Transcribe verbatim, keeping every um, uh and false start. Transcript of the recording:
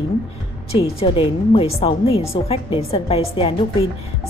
Chỉ chưa đến mười sáu nghìn du khách đến sân bay Sihanoukville.